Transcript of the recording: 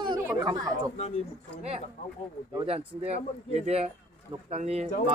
Kon kam ka·jok. Da·ode an·chingde, iade noktangni.